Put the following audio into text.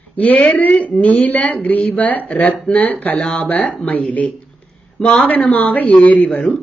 ஏறு நீல கிரீவ ரத்ன கலாப மயிலே, வாகனமாக ஏறி வரும்.